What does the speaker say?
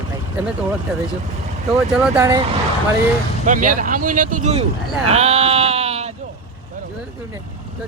તમે તો ઓળખતા થઈશો. તો ચલો તાણે મળીએ. પણ મેં સામું નતું જોયું. અલ્યા. હા, જો. જોયું તું ને? તો.